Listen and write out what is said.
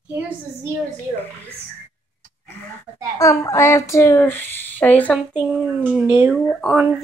Here's the 0, 0 piece. I'm gonna put that. I have to show you something new on.